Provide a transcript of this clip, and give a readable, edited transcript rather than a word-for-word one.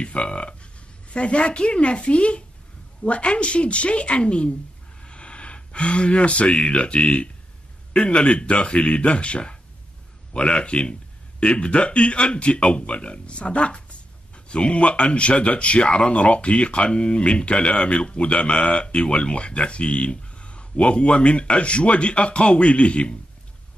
فذاكرنا فيه وأنشد شيئا منه. يا سيدتي، إن للداخل دهشة، ولكن ابدأي أنت أولا. صدقت. ثم أنشدت شعرا رقيقا من كلام القدماء والمحدثين، وهو من أجود أقاويلهم.